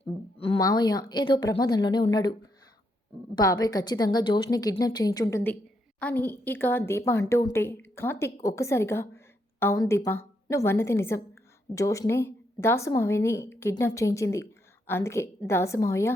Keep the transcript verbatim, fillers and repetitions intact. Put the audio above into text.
మావయ్య ఏదో ప్రమాదంలోనే ఉన్నాడు. బాబాయ్ ఖచ్చితంగా జోష్ని కిడ్నాప్ చేయించుంటుంది అని ఇక దీప అంటూ ఉంటే కార్తిక్ ఒక్కసారిగా, అవును దీప, నువ్వన్నది నిజం. జోష్నే దాసు మావయ్యని కిడ్నాప్ చేయించింది. అందుకే దాసు మావయ్య.